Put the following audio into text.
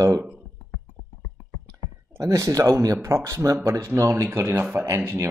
And this is only approximate, but it's normally good enough for engineer.